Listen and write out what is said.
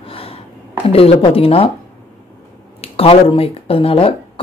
And இதில் பார்த்தீங்கன்னா collar mic, அதனால்.